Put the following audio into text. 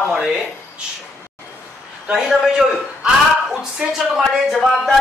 મળે છે. તો અહીં તમે જોયું, આ ઉત્સેચક માટે જવાબદાર.